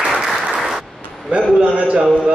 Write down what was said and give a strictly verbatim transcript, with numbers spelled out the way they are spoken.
मैं बुलाना चाहूंगा।